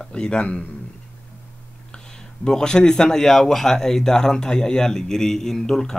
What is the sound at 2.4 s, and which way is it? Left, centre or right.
Speech, centre.